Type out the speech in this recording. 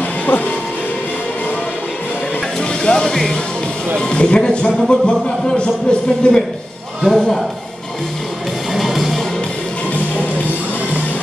এখানে 6 নম্বর ফর্মে আপনারা সব প্লেসমেন্ট দেবেন। যারা।